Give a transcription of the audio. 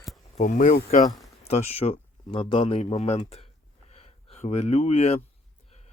Помилка, та, що на даний момент хвилює.